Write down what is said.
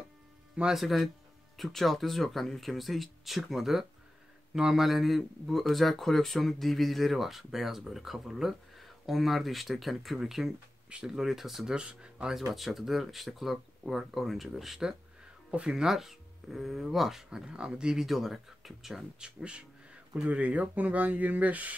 Maalesef hani Türkçe altyazı yok. Hani ülkemizde hiç çıkmadı. Normal hani bu özel koleksiyonluk DVD'leri var. Beyaz böyle coverlı. Onlar da işte kendi Kubrick'in işte Lolita'sıdır, Eyes Wide Shut'ıdır, işte Clockwork Orange'ıdır işte. O filmler var hani ama DVD olarak Türkçe hani çıkmış. Blu-ray yok. Bunu ben 25